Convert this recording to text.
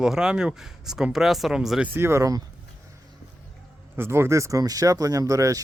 Кг, з компресором, з ресівером, з двохдисковим зчепленням, до речі.